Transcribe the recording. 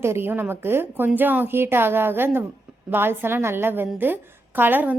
தெரியும் நமக்கு. கொஞ்சம் ஹீட் ஆக ஆக இந்த பால்ஸ் எல்லாம் நல்லா வெந்து கலர் வந்து.